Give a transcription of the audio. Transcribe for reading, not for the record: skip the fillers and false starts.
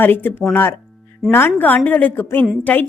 மரித்து போனார். 4 ஆண்டுகளுக்கு பின்.